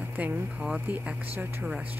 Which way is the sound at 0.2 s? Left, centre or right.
Centre.